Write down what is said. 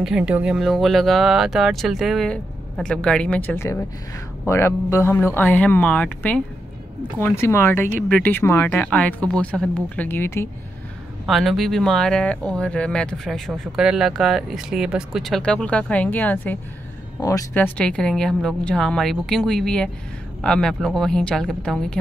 घंटे हो गए हम लोगों को लगातार चलते हुए, मतलब गाड़ी में चलते हुए। और अब हम लोग आए हैं मार्ट पे। कौन सी मार्ट है ये? ब्रिटिश मार्ट है। आयत को बहुत सख्त भूख लगी हुई थी, आनो भी बीमार है और मैं तो फ्रेश हूँ शुक्र अल्लाह का, इसलिए बस कुछ हल्का फुल्का खाएंगे यहाँ से और सीधा स्टे करेंगे हम लोग जहाँ हमारी बुकिंग हुई हुई है। अब मैं आप लोगों को वहीं चल के बताऊँगी कि।